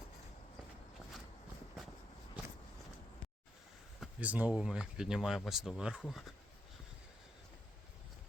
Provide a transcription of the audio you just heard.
І знову ми піднімаємось до верху.